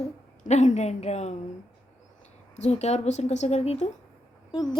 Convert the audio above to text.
Round and round. झोक्यावर बसून कसं करते तू?